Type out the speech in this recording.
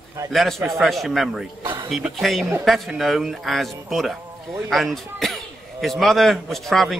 Let us refresh your memory. He became better known as Buddha, and his mother was traveling.